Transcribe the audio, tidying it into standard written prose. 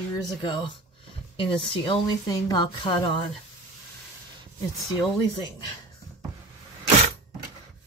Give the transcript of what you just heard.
Years ago, and it's the only thing I'll cut on. It's the only thing.